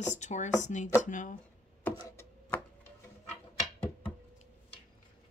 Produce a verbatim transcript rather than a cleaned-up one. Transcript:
Does Taurus need to know?